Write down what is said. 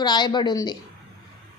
వ్రాయబడి ఉంది.